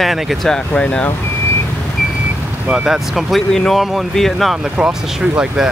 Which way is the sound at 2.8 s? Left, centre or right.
Centre.